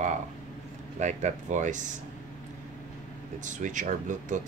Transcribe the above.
Wow, like that voice. Let's switch our Bluetooth.